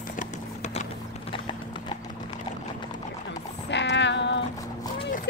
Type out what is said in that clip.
Here comes Sal. Morning,